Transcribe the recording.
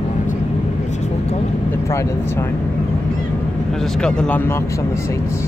What's this one called? The Pride of the Tyne. I just got the landmarks on the seats.